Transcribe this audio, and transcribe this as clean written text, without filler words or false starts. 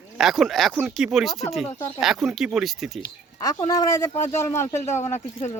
এখন এখন কি পরিস্থিতি? এখন কি পরিস্থিতি? এখন আমরা এই যে জল মাল ফেলতে পারবো না, কিছু ফেলতে।